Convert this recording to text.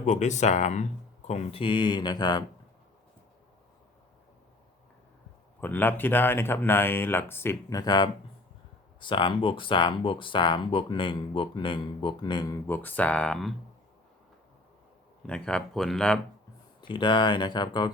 บวกด้วย 3 คงที่นะครับ ผลลัพธ์ที่ได้นะครับในหลัก 10 นะครับ3บวก3บวก3บวก1บวก1บวก1บวก3นะครับผลลัพธ์ที่ได้นะครับก็